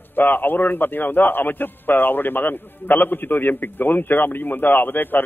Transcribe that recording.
அவருடன் பாத்தீங்கன்னா வந்து அமைச்சர் அவருடைய மகன் கள்ளக்குறிச்சி தொகுதி எம்பி கௌதம் சிகாமணியும் வந்து அதே காரில்.